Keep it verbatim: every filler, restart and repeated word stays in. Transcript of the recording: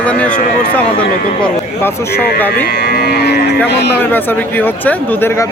নিয়ে শুরু করছে আমাদের নতুন পর্ব। বাছুর সহ গাভি কেমন দামে বেচা বিক্রি হচ্ছে, দুধের গাভি।